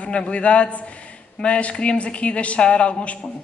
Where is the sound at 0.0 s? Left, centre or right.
Left.